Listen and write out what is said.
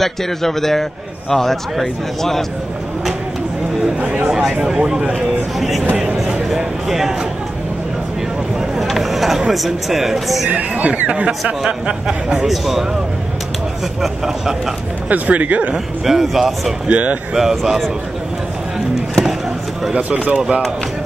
Spectators over there. Oh, that's crazy. That's awesome. That was intense. That was fun. That was fun. That's pretty good, huh? That was awesome. Yeah. That was awesome. That's what it's all about.